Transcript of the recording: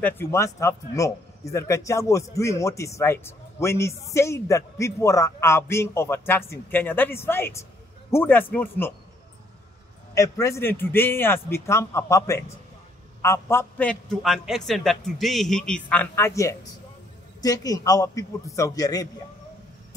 That you must have to know is that Gachagua was doing what is right. When he said that people are being overtaxed in Kenya, that is right. Who does not know? A president today has become a puppet. A puppet to an extent that today he is an agent, taking our people to Saudi Arabia.